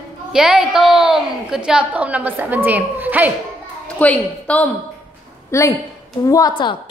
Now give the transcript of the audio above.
Yay, Tom. Good job, Tom, number 17. Hey, Quỳnh, Tom, Linh, water.